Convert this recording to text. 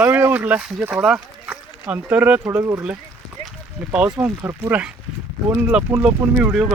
वेळ उरला आहे, म्हणजे थोडा अंतर थोडं उरलं आहे आणि पाऊस पण भरपूर आहे. फोन लपून लपून मी व्हिडिओ.